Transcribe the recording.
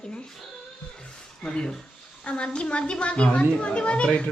മതിയോ? ആ, മതി മതി മതി മതി മതി മതി.